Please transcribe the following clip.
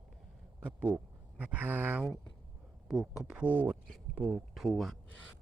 ก็ปลูกมะพร้าว ปลูกข้าวโพด ปลูกถั่ว